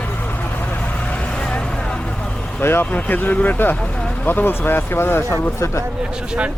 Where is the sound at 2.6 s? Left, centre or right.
Left.